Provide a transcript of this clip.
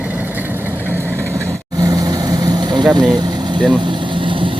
ครับนี่เป็น